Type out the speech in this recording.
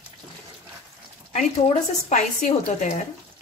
आणि थोडंसं स्पायसी होतं तयार.